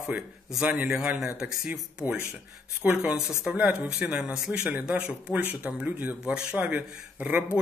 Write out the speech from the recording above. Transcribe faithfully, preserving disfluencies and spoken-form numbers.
За нелегальное такси в Польше. Сколько он составляет, вы все, наверное, слышали, да, что в Польше там люди в Варшаве работают.